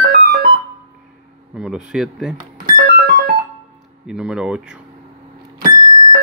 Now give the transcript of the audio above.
Número 7 y número 8.